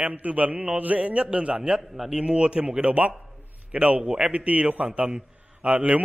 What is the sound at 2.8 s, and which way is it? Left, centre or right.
A man's voice, right.